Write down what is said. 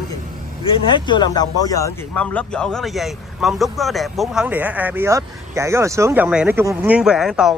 Riêng hết chưa làm đồng bao giờ anh chị, mâm lớp vỏ rất là dày, mâm đúc rất là đẹp, 4 thắng đĩa ABS, chạy rất là sướng. Dòng này nói chung nghiêng về an toàn.